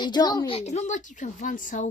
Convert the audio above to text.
You don't mean? It's not like you can run so.